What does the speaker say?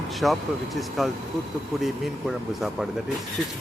Shop which is called Thoothukudi Meen Kuzhambu Sappadu, that is fish.